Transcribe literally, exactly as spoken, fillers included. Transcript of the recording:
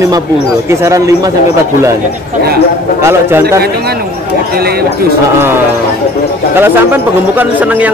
lima puluh, kisaran lima sampai empat bulan. Ya. Kalau jantan Tergantung anu, modele wedhus. Uh, uh. Kalau sampean penggemukan seneng yang